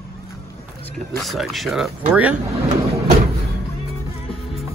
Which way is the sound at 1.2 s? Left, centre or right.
Centre.